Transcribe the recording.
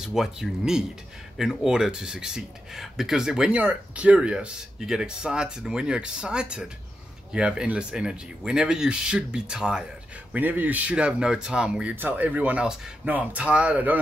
What you need in order to succeed. Because when you're curious, you get excited, and when you're excited, you have endless energy. Whenever you should be tired, whenever you should have no time, where you tell everyone else, no, I'm tired, I don't